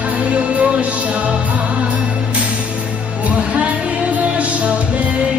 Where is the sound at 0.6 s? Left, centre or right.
Right.